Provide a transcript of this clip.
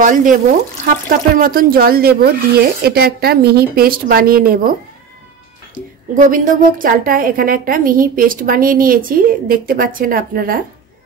জল দেব, হাফ কাপের মতন জল দেব, দিয়ে এটা একটা মিহি পেস্ট বানিয়ে নেব। গোবিন্দভোগ চালটা এখানে একটা মিহি পেস্ট বানিয়ে নিয়েছি, দেখতে পাচ্ছেন আপনারা।